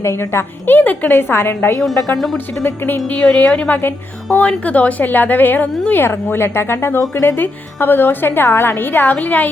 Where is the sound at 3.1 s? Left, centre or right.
Left.